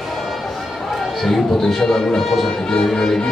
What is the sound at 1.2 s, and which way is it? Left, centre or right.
Speech, centre.